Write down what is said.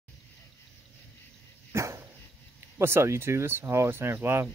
What's up, YouTube? This is Hog Snares Live.